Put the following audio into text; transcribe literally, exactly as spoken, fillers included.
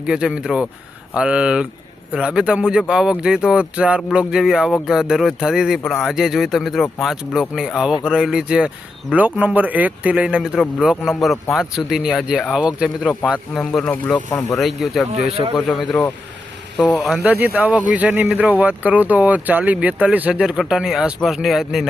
ગયો છે મિત્રો. હાલ રાબેતા મુજબ આવક જોઈએ તો ચાર બ્લોક જેવી આવક દરરોજ થતી હતી, પણ આજે જોઈએ તો મિત્રો પાંચ બ્લોકની આવક રહેલી છે. બ્લોક નંબર એકથી લઈને મિત્રો બ્લોક નંબર પાંચ સુધીની આજે આવક છે મિત્રો. પાંચ નંબરનો બ્લોક પણ ભરાઈ ગયો છે, આપ જોઈ શકો છો મિત્રો. તો અંદાજિત આવક વિશેની મિત્રો વાત કરું તો ચાલીસ બેતાલીસ હજાર કટ્ટાની આસપાસની આજની.